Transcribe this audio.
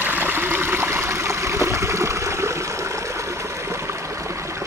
(no speech)